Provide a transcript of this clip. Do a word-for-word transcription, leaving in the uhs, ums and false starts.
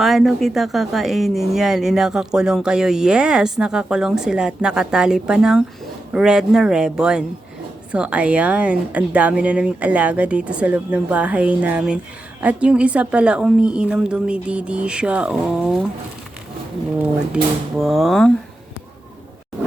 Paano kita kakainin yan? Inakakulong kayo. Yes, nakakulong sila at nakatali pa ng red na ribbon. So, ayan. Ang dami na naming alaga dito sa loob ng bahay namin. At yung isa pala umiinom, dumididi siya, oh. Oh, diba?